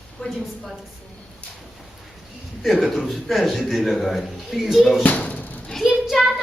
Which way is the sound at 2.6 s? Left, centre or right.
Centre.